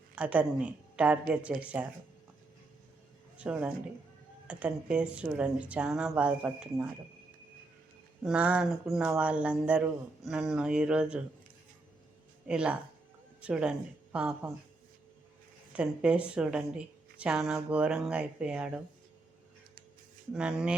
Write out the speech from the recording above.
అతన్ని టార్గెట్ చేశారు. చూడండి, అతని ఫేస్ చూడండి, చాలా బాధపడుతున్నాడు. నా అనుకున్న వాళ్ళందరూ నన్ను ఈరోజు ఇలా చూడండి, పాపం అతని ఫేస్ చూడండి, చాలా ఘోరంగా అయిపోయాడు. నన్నే.